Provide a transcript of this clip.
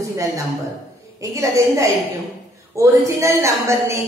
Original number എങ്കിൽ അതെന്തായിരിക്കും? Original നമ്പറിനെ.